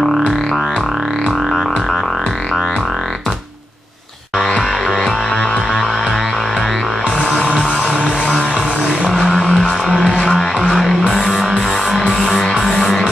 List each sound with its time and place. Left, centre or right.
4.6 s music: centre
9.2 s music: centre
10.2 s music: centre